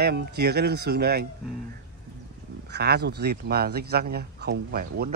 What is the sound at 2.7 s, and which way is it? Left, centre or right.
Speech, right.